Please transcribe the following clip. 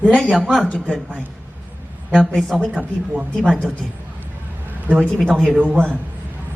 และอย่ามากจนเกินไป นำไปส่งให้กับพี่พวงที่บ้านเจ้าเจ็ด โดยที่ไม่ต้องให้รู้ว่า